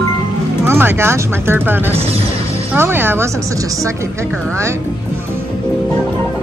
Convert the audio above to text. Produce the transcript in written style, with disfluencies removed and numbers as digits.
Oh my gosh, my third bonus. If only I wasn't such a sucky picker, right?